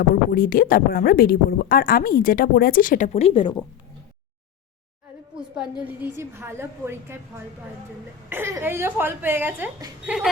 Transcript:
কাপড় পরিয়ে দিয়ে তারপর আমরা বেরিয়ে পড়বো। আর আমি যেটা পরে আছি সেটা পরেই বেরোবো। আমি পুষ্পাঞ্জলি দিয়েছি ভালো পরীক্ষায় ফল পাওয়ার জন্য। এই যে ফল পেয়ে গেছে।